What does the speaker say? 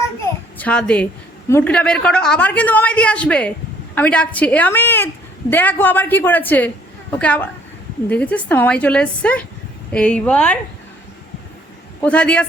ছাদে। মুটকিটা বের করো, আবার কিন্তু মামাই দিয়ে আসবে। আমি ডাকছি, এ অমিত দেখো আবার কি করেছে। ওকে আবার দেখেছিস তো, মামাই চলে এসছে। এইবার কোথায় দিয়ে?